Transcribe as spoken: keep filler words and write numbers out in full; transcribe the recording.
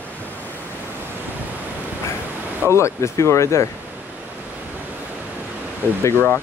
Oh look, there's people right there. There's a big rock.